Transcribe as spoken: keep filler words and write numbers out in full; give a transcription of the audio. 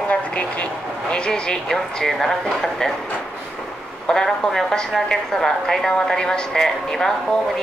本ヶ月行きにじゅうじよんじゅうななふん発です。小田原方面お越しのお客様、階段を渡りましてにばんホームに。